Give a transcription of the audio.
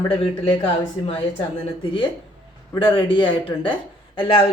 നമ്മുടെ വീട്ടിലേക്ക് ആവശ്യമായ ചന്ദനത്തിരി ഇവിടെ റെഡിയായിട്ടുണ്ട്. എല്ലാവരും.